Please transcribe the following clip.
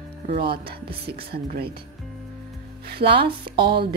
Wrote the 600. Flush all.